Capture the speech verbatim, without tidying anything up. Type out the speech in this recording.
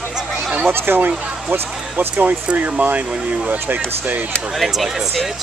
And what's going what's what's going through your mind when you uh, take the stage for a gig like When I take the this? stage,